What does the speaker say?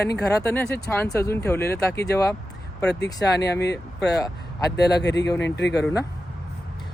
आणि घरात आणि असे छान सजून ठेवलेले, ताकी जेव्हा प्रतीक्षा आणि आम्ही आद्याला घरी घेऊन एंट्री करू ना.